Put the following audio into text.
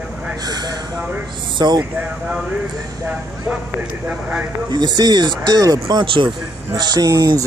So you can see there's still a bunch of machines.